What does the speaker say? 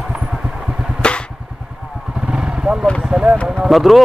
يلا بالسلامة. مضروب.